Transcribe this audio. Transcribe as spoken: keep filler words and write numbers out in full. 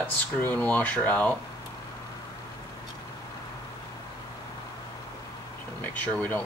That screw and washer out. Try to make sure we don't